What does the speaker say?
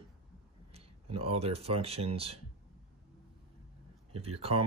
And all their functions. If your COM